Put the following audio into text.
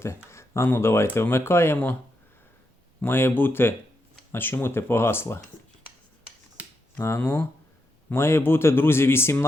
А ну, давайте вмикаємо. Має бути. А чому ти погасла? А ну. Має бути, друзі, 18.